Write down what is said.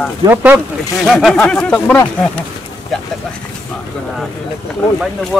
យកទឹក ទឹកម្នាក់។ ចាក់ទឹក។